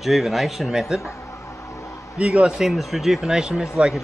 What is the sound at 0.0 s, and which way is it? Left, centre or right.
Speech, centre.